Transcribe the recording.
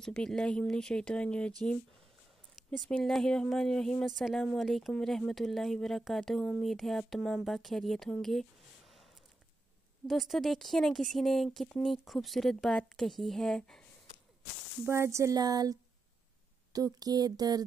बिल्लाहि मिनश्शैतानिर्रजीम। बिस्मिल्लाहिर्रहमानिर्रहीम। अस्सलामु अलैकुम रहमतुल्लाहि वबरकातुहू। उम्मीद है आप तमाम बाखैरियत होंगे। दोस्तों देखिए ना, किसी ने कितनी खूबसूरत बात कही है। बाजलाल तो के दर्द।